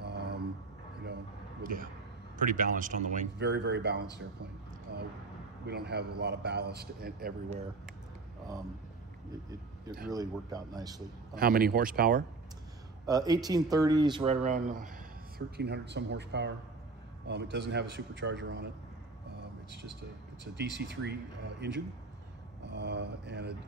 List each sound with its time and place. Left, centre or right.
0.0 s a sound: right
2.3 s speech: right
4.9 s a sound: right
5.7 s a man's voice: right
11.3 s speech: right
13.0 s a man's voice: centre; by 18.7 s right
19.7 s a man's voice: right